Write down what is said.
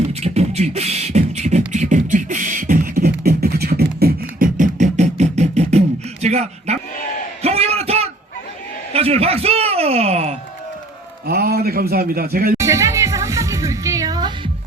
제가 거북이 마라톤! 다시 박수! 아, 네, 감사합니다. 제가 제자리에서 한 바퀴 돌게요.